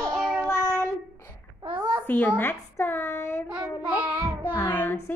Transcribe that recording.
Everyone. See you next time. Bye. Say